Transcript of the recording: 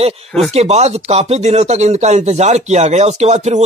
उसके बाद काफी दिनों तक इनका इंतजार किया गया। उसके बाद फिर।